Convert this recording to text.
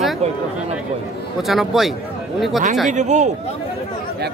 95। উনি কত চায়? দেবো।